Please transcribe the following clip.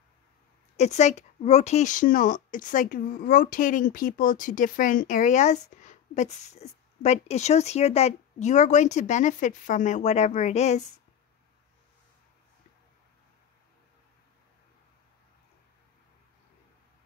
It's like rotational. It's like rotating people to different areas, but it shows here that you are going to benefit from it, whatever it is.